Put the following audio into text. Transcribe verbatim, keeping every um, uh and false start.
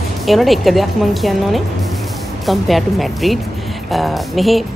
ඒ වුණාට එක දෙයක් මං කියන්න ඕනේ, compare to Madrid, මෙහෙ.